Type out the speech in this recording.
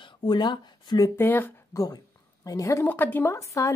ولا في le Père Goriot. يعني هذه المقدمة.